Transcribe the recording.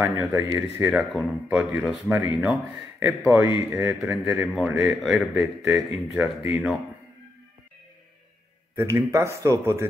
Bagno da ieri sera con un po' di rosmarino e poi prenderemo le erbette in giardino. Per l'impasto potete